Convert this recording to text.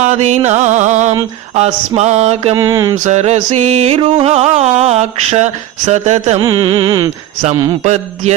అస్మాకం సరసీరుహాక్ష సతతం సంపద్య.